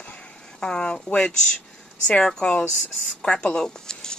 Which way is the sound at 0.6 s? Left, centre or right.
Centre.